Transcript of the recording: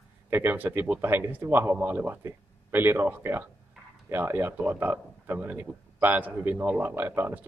Tekemistä tiputtaa, henkisesti vahva maalivahti, pelirohkea ja tämmöinen niin kuin päänsä hyvin nollaava ja epäonnistuu.